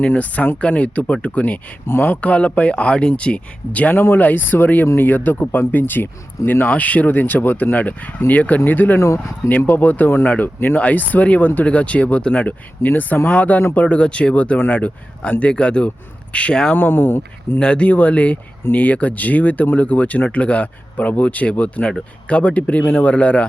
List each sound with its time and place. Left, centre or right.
0.1 s speech: left
3.9 s speech: left
6.7 s speech: left
9.0 s speech: left
9.5 s speech: left
12.8 s speech: left
16.7 s speech: left
17.6 s speech: left